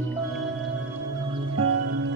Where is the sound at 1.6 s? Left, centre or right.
Right.